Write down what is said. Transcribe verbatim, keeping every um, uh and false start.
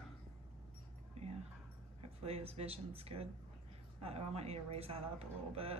Yeah, hopefully his vision's good. Uh-oh, I might need to raise that up a little bit.